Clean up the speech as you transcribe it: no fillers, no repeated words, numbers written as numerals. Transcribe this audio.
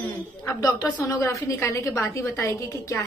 अब doctor sonography निकालने के बाद ही बताएगी कि क्या।